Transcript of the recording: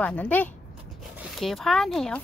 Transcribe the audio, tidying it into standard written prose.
왔는데 이렇게 환해요.